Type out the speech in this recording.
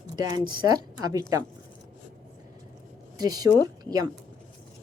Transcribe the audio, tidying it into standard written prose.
Dancer Avittam. Thrissur M.